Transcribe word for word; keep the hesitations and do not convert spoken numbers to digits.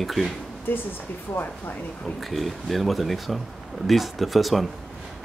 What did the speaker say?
Cream. This is before I apply any cream. Okay, then what's the next one? This, the first one.